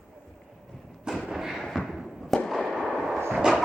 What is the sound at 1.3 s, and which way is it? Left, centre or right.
Thump, centre.